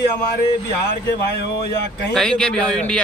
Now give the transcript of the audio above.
हमारे बिहार के भाई हो या कहीं के भी हो, इंडिया।